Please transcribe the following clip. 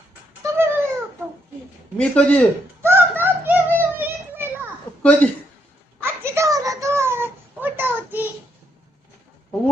तुम्ही होतो की. मी कधी? तो की मी बघितलेला. कधी? आजी तुम्हाला उठवती.